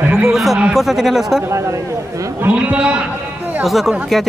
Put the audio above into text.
उसका कौन सा चैनल है उसका? उसका क्या?